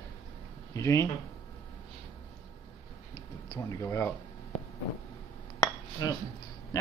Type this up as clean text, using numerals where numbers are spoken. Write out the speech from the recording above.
Eugene? It's wanting to go out. Oh.